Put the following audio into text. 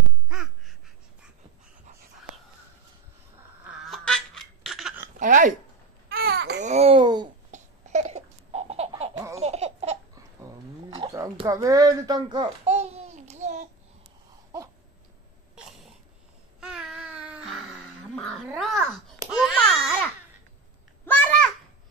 Ai. Oh. Ditangkap, eh, ditangkap. Ah, marah. Oh, marah. Marah.